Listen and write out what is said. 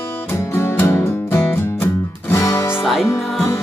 สายน้ำ